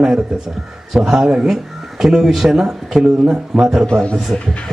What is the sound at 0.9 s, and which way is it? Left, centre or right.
Speech, centre.